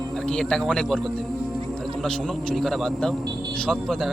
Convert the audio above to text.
আর কি এর টাকা অনেক বরকত দেবে। তাহলে তোমরা শোনো, চুরি করা বাদ দাও, সৎ পথে।